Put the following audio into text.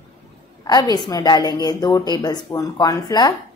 अब इसमें डालेंगे 2 टेबलस्पून कॉर्नफ्लावर।